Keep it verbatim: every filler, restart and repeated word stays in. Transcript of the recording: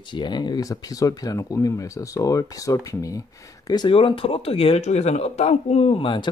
여기서 피솔피라는 꾸밈을 해서 솔, 피솔피미. 그래서 이런 트로트 계열 쪽에서는 up down 꾸밈만.